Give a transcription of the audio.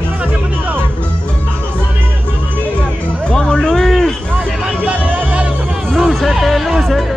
¡Vamos, Luis! ¡Lúcete, lúcete!